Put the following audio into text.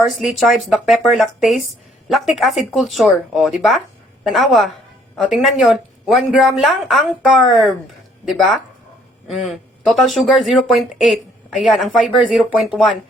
Parsley, chives, black pepper, lactase, lactic acid culture. O, di ba? Tanawa. O, tingnan nyo. 1 gram lang ang carb. Di ba? Total sugar, 0.8. Ayan, ang fiber, 0.1.